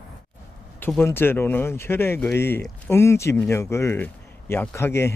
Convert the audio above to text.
두 번째로는 혈액의 응집력을 약하게.